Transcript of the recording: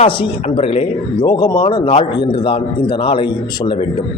ராசி அன்பர்களே, யோகமான நாள் என்றுதான் இந்த நாளை சொல்ல வேண்டும்.